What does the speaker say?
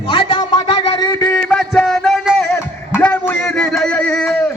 மதகரி பீமசேனனே என் உயிரிலையே.